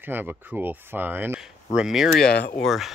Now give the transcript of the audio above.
Kind of a cool find. Ramaria or